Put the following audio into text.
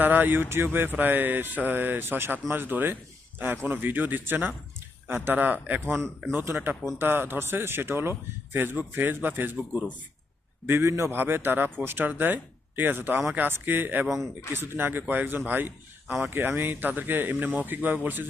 তারা ইউটিউবে প্রায় 6-7 মাস ধরে কোনো ভিডিও দিচ্ছে না। তারা এখন নতুন একটা পন্থা ধরছে, সেটা হলো ফেসবুক পেজ বা ফেসবুক গ্রুপ। বিভিন্নভাবে তারা পোস্টার দেয়, ঠিক আছে। তো আমাকে আজকে এবং কিছুদিন আগে কয়েকজন ভাই আমাকে, আমি তাদেরকে এমনি মৌখিকভাবে বলছি।